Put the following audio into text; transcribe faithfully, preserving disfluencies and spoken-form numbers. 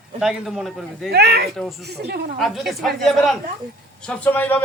তাই কিন্তু মনে করবে যে এই ছেলেটা অসুস্থ। আর যদি ছাড় দিয়ে বেড়ান সবসময় এইভাবে।